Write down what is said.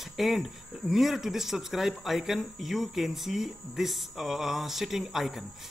And near to this subscribe icon you can see this setting icon.